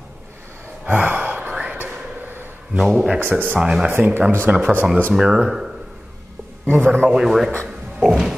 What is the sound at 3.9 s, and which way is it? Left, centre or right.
Speech, right.